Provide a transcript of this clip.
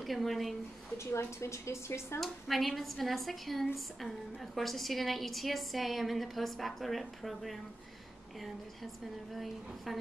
Good morning. Would you like to introduce yourself? My name is Vanessa Kuntz. I'm of course a student at UTSA. I'm in the post-baccalaureate program, and it has been a really fun